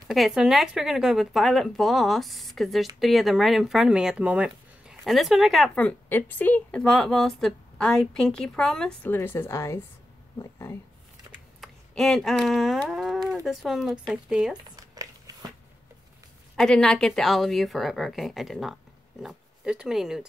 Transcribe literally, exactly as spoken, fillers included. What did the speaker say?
Okay, so next we're going to go with Violet Voss, because there's three of them right in front of me at the moment. And this one I got from Ipsy. It's Violet Voss, the Eye Pinky Promise. It literally says eyes. Like eye. And uh, this one looks like this. I did not get the All of You Forever, okay? I did not. No. There's too many nudes.